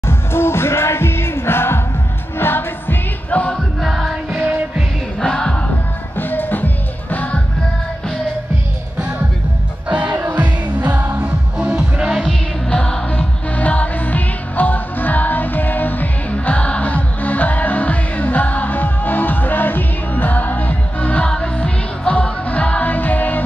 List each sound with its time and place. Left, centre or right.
0.0 s music: left
3.3 s music: left
3.5 s music: centre
4.3 s music: right
5.2 s music: centre
6.1 s music: left
9.8 s music: right
12.3 s music: centre
13.6 s music: left